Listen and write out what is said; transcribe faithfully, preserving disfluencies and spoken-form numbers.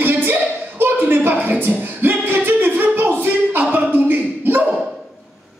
Chrétien ou tu n'es pas chrétien. Les chrétiens ne veulent pas aussi abandonner. Non.